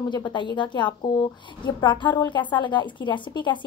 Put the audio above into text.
मुझे बताइएगा कि आपको ये पराठा रोल कैसा लगा, इसकी रेसिपी कैसी।